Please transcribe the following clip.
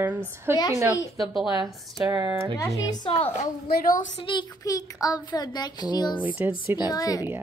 Hooking up the blaster. We actually saw a little sneak peek of the next year's. We did see that video.